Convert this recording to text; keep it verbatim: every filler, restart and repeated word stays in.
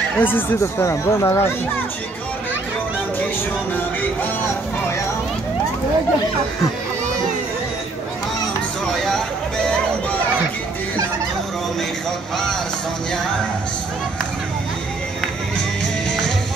اسیستی دخترم برو نقب.